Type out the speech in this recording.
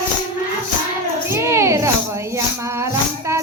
એ રવૈયામાં રમતા.